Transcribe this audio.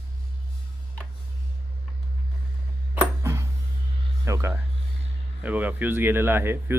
हो काय, हे बघा, फ्यूज गेलेला आहे. फ्यूज.